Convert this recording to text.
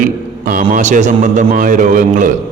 ആമാശയ സംബന്ധമായ രോഗങ്ങൾ.